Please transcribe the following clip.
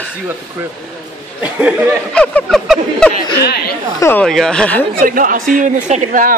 See you at the crib. Oh my god. It's like, no, I'll see you in the second round.